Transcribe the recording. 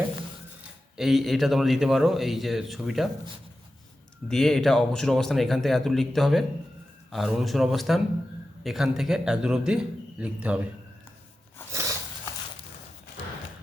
এইটা তোমরা দিতে পারো, এই যে ছবিটা দিয়ে এটা অবসর অবস্থান এখান থেকে এত লিখতে হবে, আর অনুসর অবস্থান এখান থেকে এত দূর অবধি লিখতে হবে।